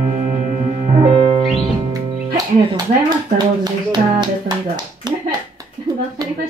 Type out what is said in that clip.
はい、ありがとうございます。ザローズでした。ベッドミドラ。頑張りました。